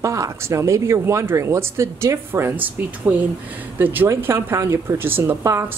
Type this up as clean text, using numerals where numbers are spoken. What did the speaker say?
Box. Now maybe you're wondering what's the difference between the joint compound you purchase in the box.